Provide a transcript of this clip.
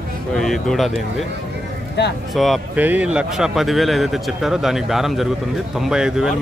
So ఈ దూడ దీనిది. సో ఆ పేయి 1,10,000 ఏదైతే చెప్పారో దానికి బేరం జరుగుతుంది. 95,000.